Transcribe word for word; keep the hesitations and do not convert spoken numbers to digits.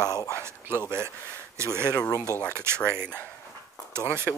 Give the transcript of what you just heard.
Out a little bit is we heard a rumble like a train. Don't know if it